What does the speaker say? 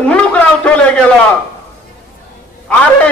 মুলুকরাও চলে গেল। আর।